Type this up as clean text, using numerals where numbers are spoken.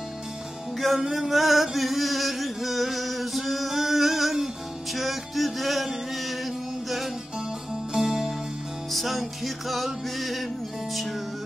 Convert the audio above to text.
Gönlüme bir hüzün çöktü derinden, sanki kalbim.